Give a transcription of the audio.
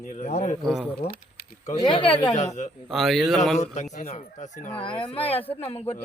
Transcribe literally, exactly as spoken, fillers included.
ಯಾರು ಕೌನ್ಸಿಲರು? ಇಲ್ಲ. ಆ ಅಮ್ಮ ಹೆಸರು ನಮಗ್ ಗೊತ್ತಿಲ್ಲ.